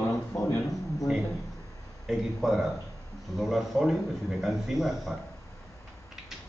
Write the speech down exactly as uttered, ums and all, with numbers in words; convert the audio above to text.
El folio, ¿no? Puede Sí. ser. X cuadrado. Tú doblas el folio, que si te cae encima es par.